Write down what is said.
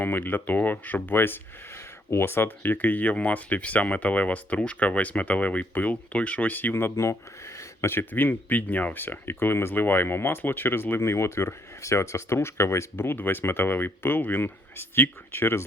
Ми для того, щоб весь осад, який є в маслі, вся металева стружка, весь металевий пил, той, що осів на дно, значить, він піднявся. І коли ми зливаємо масло через зливний отвір, вся ця стружка, весь бруд, весь металевий пил, він стік через.